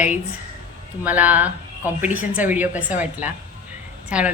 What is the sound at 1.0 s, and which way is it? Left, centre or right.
A woman's voice, centre.